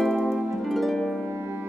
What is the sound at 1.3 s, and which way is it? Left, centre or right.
Music, right.